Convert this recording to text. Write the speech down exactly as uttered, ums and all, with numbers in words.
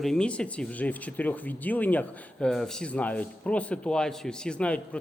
Місяці вже в чотирьох відділеннях е, всі знають про ситуацію, всі знають про.